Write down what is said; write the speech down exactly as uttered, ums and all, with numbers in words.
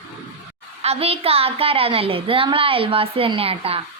അപ്പോൾ ഈ കാക്കാരാന്നല്ലേ, ഇത് നമ്മളെ അയൽവാസി തന്നെയാട്ടാ.